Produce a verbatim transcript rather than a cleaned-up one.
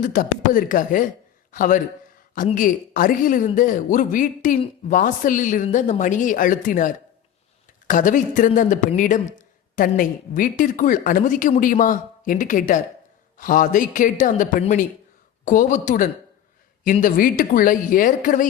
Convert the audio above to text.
தப்பிப்பதற்காக அவர் அங்கே அருகிலிருந்த ஒரு வீட்டின் வாசலில் இருந்த அந்த மணியை அழுத்தினார். கதவை திறந்த அந்த பெண்ணிடம் தன்னை வீட்டிற்குள் அனுமதிக்க முடியுமா என்று கேட்டார். அதை கேட்ட அந்த பெண்மணி கோபத்துடன், இந்த வீட்டுக்குள்ள ஏற்கனவே